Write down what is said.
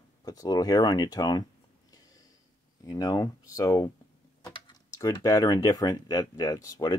Puts a little hair on your tone. You know, so good, bad, or indifferent, that's what it